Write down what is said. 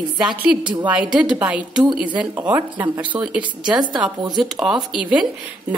Exactly divided by 2 is an odd number. So it's just the opposite of even number.